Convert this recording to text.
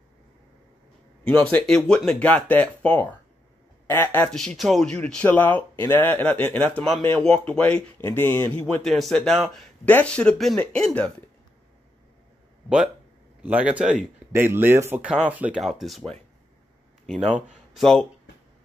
You know what I'm saying? It wouldn't have got that far. After she told you to chill out, and after my man walked away and then he went there and sat down, that should have been the end of it. But like I tell you, they live for conflict out this way, you know? So